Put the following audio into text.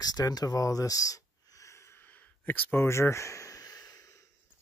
Extent of all this exposure.